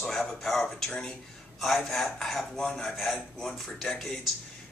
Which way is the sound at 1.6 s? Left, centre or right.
Centre.